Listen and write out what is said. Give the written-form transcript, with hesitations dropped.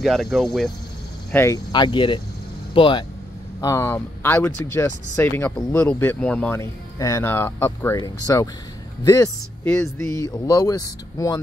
Got to go with, hey, I get it, but I would suggest saving up a little bit more money and upgrading. So this is the lowest one.